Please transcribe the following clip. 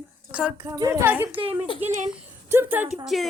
Tüm Kameraya. takipçilerimiz gelin. Tüm takipçilerimiz.